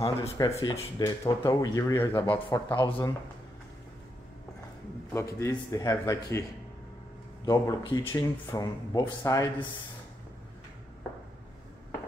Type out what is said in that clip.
100 square feet. The total area is about 4,000. Look at this, they have like a double kitchen from both sides.